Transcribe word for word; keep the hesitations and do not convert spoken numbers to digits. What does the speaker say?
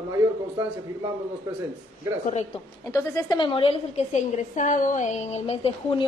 Mayor constancia firmamos los presentes. Gracias. Correcto. Entonces, este memorial es el que se ha ingresado en el mes de junio.